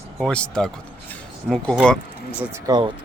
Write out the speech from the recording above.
Ось так от. Тому кого зацікавить.